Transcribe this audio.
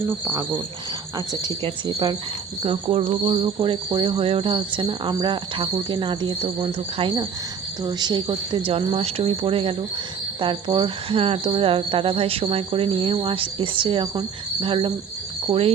পাগল। আচ্ছা ঠিক আছে, এবার করবো করবো করে করে হয়ে ওঠা হচ্ছে না। আমরা ঠাকুরকে না দিয়ে তো বন্ধু খাই না, তো সেই করতে জন্মাষ্টমী পড়ে গেল। তারপর হ্যাঁ, তোমার দাদাভাই সময় করে নিয়েও এসছে যখন, ভাবলাম করেই।